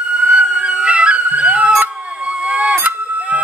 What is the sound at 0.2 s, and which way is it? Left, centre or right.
Music, right.